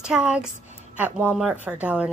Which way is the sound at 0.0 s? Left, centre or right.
Centre.